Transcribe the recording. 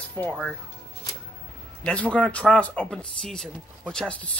4. Next we're gonna try out open season, which has the